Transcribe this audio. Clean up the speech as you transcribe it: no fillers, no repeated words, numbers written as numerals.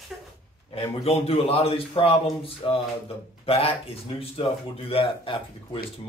And we're going to do a lot of these problems. The back is new stuff. We'll do that after the quiz tomorrow.